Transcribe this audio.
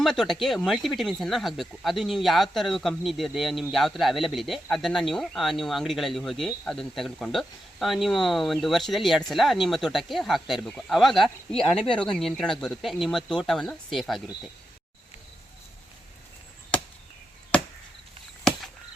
ನಿಮ್ಮ ತೋಟಕ್ಕೆ ಮಲ್ಟಿವಿಟಮಿನ್ಸನ್ನು ಹಾಕಬೇಕು. ಅದು ನೀವು ಯಾವ ಥರದ ಕಂಪ್ನಿ ಇದೆ, ನಿಮ್ಗೆ ಯಾವ ಥರ ಅವೈಲೇಬಲ್ ಇದೆ, ಅದನ್ನು ನೀವು ಅಂಗಡಿಗಳಲ್ಲಿ ಹೋಗಿ ಅದನ್ನು ತೆಗೆದುಕೊಂಡು ನೀವು ಒಂದು ವರ್ಷದಲ್ಲಿ 2 ಸಲ ನಿಮ್ಮ ತೋಟಕ್ಕೆ ಹಾಕ್ತಾ ಇರಬೇಕು. ಆವಾಗ ಈ ಅಣಬೆ ರೋಗ ನಿಯಂತ್ರಣಕ್ಕೆ ಬರುತ್ತೆ, ನಿಮ್ಮ ತೋಟವನ್ನು ಸೇಫ್ ಆಗಿರುತ್ತೆ.